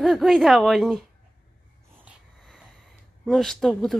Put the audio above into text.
Какой довольный. Ну что, буду.